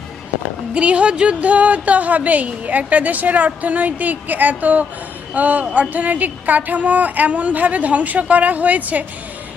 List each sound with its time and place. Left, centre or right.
0.7 s speech: right
5.6 s speech: right
5.9 s speech: right